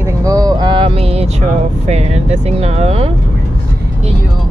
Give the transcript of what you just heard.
Tengo a mi chofer designado y yo.